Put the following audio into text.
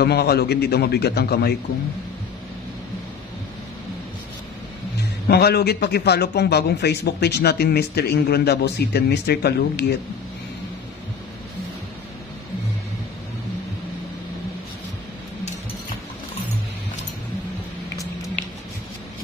Mga kalugit, di daw mabigat ang kamay ko. Mga kalugit, paki-follow po ang bagong Facebook page natin, Mr. Ingrown Davao City and Mr. Kalugit.